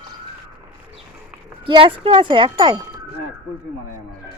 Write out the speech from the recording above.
কি আইসক্রিম আছে একটাই? হ্যাঁ, কুলফি মালাই আমার।